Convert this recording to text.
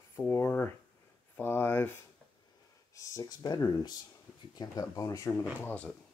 4, 5, 6 bedrooms, if you count that bonus room in the closet.